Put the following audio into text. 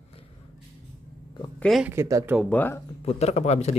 Oke, kita coba putar apakah bisa.